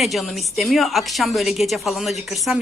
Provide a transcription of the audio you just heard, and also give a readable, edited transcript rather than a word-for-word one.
Canım istemiyor. Akşam böyle gece falan acıkırsam.